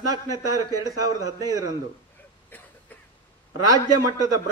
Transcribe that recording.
14ನೇ ತಾರೀಕು 2015ರಂದು ರಾಜ್ಯ ಮಟ್ಟದ.